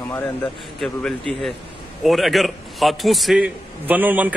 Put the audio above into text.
हमारे अंदर कैपेबिलिटी है। और अगर हाथों से 1 on 1।